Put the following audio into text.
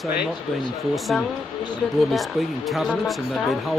Not been enforcing, Bank juga tidak broadly speaking, covenants, and they've been memaksa.